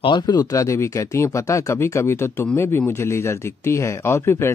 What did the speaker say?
और फिर उत्तरा देवी कहती है पता है कभी कभी तो तुम में भी मुझे लेजर दिखती है। और फिर फ्रेंड्स।